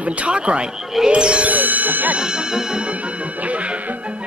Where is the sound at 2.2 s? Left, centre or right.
Centre.